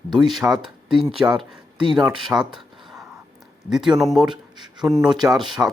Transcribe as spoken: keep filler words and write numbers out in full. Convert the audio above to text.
দুই সাত তিন চার তিন আট সাত, দ্বিতীয় নম্বর শূন্য চার সাত।